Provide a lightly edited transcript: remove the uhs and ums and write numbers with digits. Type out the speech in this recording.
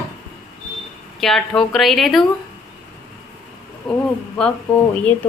क्या ठोक रही रे तू? ओ बापो, ये तो।